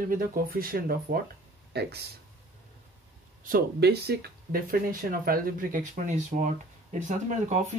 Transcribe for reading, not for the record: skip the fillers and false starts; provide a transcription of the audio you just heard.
Will be the coefficient of what? X. So basic definition of algebraic exponent is what? It's nothing but the coefficient.